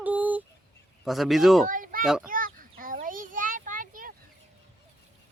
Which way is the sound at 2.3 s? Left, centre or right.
Right.